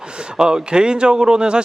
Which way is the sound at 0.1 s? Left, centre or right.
Right.